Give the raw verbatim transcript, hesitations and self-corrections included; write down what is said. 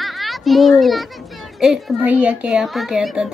वो एक भैया के यहाँ पे गया था।